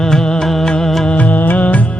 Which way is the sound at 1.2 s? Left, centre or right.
Left.